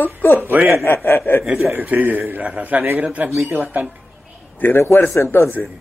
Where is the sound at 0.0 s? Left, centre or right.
Left.